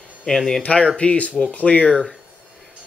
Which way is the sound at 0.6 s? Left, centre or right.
Left.